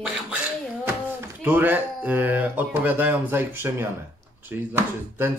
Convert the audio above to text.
Które odpowiadają za ich przemianę. Czyli znaczy ten,